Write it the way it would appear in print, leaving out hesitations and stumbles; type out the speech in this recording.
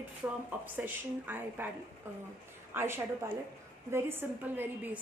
From Obsession eyeshadow palette. Very simple, very basic.